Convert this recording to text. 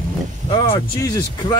Oh, Jesus Christ.